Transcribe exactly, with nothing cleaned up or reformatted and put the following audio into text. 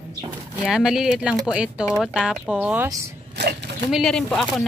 Yan, maliliit lang po ito. Tapos, bumili rin po ako.